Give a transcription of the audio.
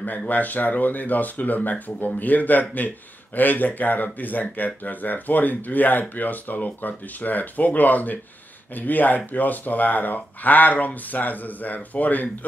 Megvásárolni, de azt külön meg fogom hirdetni. A jegyek ára 12 000 forint, VIP asztalokat is lehet foglalni. Egy VIP asztalára 300 000 forint.